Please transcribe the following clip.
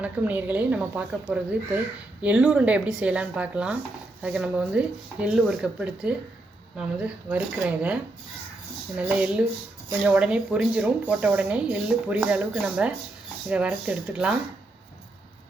வணக்கம் நேயர்களே, நம்ம பார்க்க போகிறது இப்போ எள்ளுருண்டை எப்படி செய்யலான்னு பார்க்கலாம். அதுக்கு நம்ம வந்து எள்ளு ஒரு கப் எடுத்து நான் வந்து வறுக்கிறேன். இதை நல்லா எள்ளு கொஞ்சம் உடனே பொரிஞ்சிரும். போட்ட உடனே எள்ளு பொரியிற அளவுக்கு நம்ம இதை வறுத்து எடுத்துக்கலாம்.